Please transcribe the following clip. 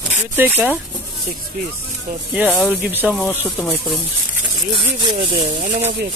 You take, huh? Six piece. So Yeah, I will give some also to my friends. You give the anamavia.